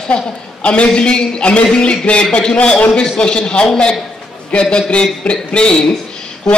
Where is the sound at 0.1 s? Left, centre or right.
Left.